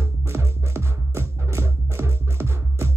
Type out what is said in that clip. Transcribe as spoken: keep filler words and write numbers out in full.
(no speech)